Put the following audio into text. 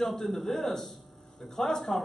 Jumped into this, the class.